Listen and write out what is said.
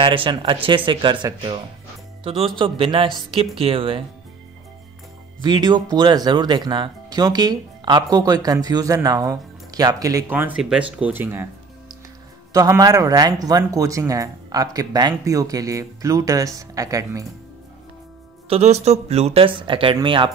Preparation अच्छे से कर सकते हो। तो दोस्तों बिना स्किप किए हुए वीडियो पूरा ज़रूर देखना, क्योंकि आपको कोई कंफ्यूजन ना हो कि आपके लिए कौन सी बेस्ट कोचिंग है। तो हमारा रैंक 1 कोचिंग है आपके बैंक पीओ के लिए प्लूटस एकेडमी। तो दोस्तों प्लूटस एकेडमी आप।